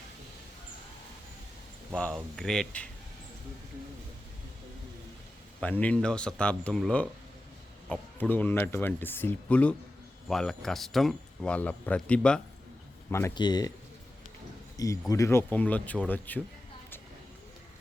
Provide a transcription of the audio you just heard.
Wow, great. 12వ శతాబ్దంలో అప్పుడు ఉన్నటువంటి శిల్పులు, వాళ్ళ కష్టం, వాళ్ళ ప్రతిభ మనకి ఈ గుడి రూపంలో చూడొచ్చు.